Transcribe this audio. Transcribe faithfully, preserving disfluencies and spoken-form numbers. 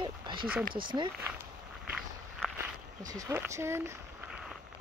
She's on to sniff. And she's watching.